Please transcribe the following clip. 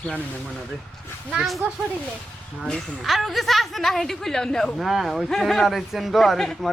জানি না মনে রে। না আঙ্গ শরীরে। না, কিছু না। আর কিছু আছে না, হেঁটে খুললাম নাও। না, ওই চেন আর এই চেন দো আর তোমার।